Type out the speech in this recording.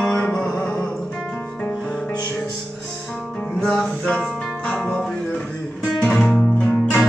შენსას ნაღდად არ ვაპირებდი.